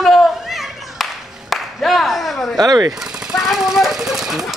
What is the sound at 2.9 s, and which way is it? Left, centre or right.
Speech, centre.